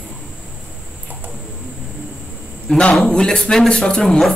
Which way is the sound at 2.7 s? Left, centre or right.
Centre.